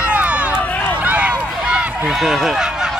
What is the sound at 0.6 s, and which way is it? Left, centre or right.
Run, left.